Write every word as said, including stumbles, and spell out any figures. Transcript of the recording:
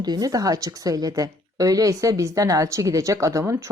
Daha açık söyledi. Öyleyse bizden elçi gidecek adamın çok.